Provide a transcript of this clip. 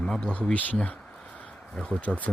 Нема Благовіщення. Я хочу акцентувати.